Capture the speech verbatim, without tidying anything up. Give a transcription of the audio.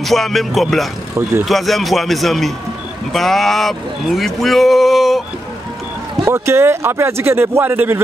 Fois même kob là. Ok. Troisième fois, mes amis. M'pa mourir pour yo. Ok, après dit que pour année deux mille.